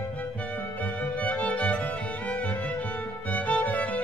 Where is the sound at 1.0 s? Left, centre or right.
Centre.